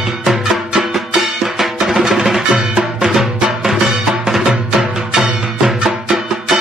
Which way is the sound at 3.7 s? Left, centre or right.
Centre.